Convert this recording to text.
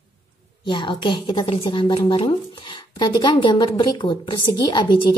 Ya, oke, kita kerjakan bareng-bareng. Perhatikan gambar berikut. Persegi ABCD.